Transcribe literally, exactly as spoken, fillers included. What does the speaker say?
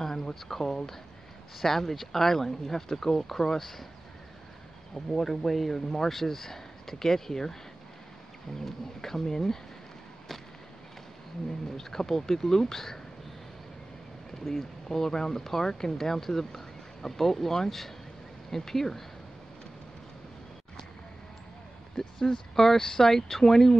On what's called Savage Island. You have to go across a waterway or marshes to get here and come in. And then there's a couple of big loops that lead all around the park and down to the a boat launch and pier. This is our site twenty-one.